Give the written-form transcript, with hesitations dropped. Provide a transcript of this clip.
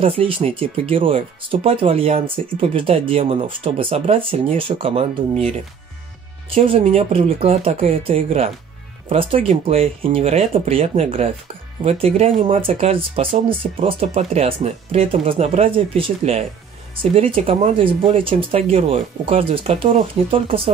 различные типы героев, вступать в альянсы и побеждать демонов, чтобы собрать сильнейшую команду в мире. Чем же меня привлекла такая эта игра? Простой геймплей и невероятно приятная графика. В этой игре анимация каждой способности просто потрясная, при этом разнообразие впечатляет. Соберите команду из более чем 100 героев, у каждого из которых не только